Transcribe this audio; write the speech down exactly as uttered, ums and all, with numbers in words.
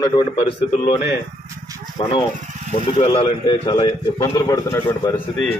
ఉన్నటువంటి పరిస్థితుల్లోనే మనం ముందుకు వెళ్ళాలంటే చాలా ఇబ్బందులు పడుతున్నటువంటి పరిస్థితి.